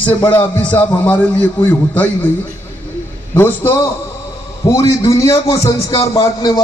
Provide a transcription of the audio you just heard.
से बड़ा अभिशाप हमारे लिए कोई होता ही नहीं। दोस्तों, पूरी दुनिया को संस्कार बांटने वाले।